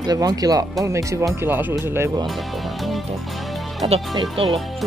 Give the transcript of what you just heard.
Valmiiksi vankila-asuiselle ei voi antaa kauhean montaa. Kato, hei, tollo.